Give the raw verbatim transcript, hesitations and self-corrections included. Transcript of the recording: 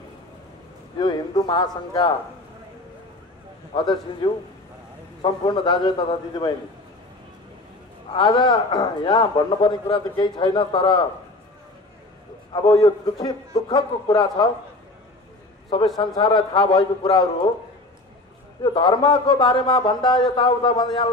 यो हिन्दू महासङ्घका अध्यक्षज्यू, सम्पूर्ण दाजुभाइ तथा दिदीबहिनी, आज यहाँ भन्नुपर्ने कुरा त केही छैन, तर अब यो दुखी दुःखको कुरा छ, सबै संसारलाई थाहा भएको कुराहरू हो। यो धर्मको बारेमा भन्दा यताउता भन्दा यहाँ।